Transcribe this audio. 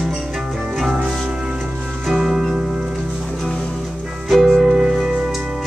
(no speech)